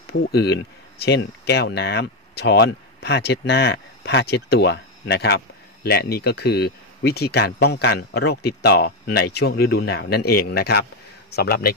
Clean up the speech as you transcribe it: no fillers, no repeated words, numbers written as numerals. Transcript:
ผู้อื่น เช่น แก้วน้ำช้อน ผ้าเช็ดหน้า ผ้าเช็ดตัวนะครับ และนี่ก็คือวิธีการป้องกันโรคติดต่อในช่วงฤดูหนาวนั่นเองนะครับสำหรับใน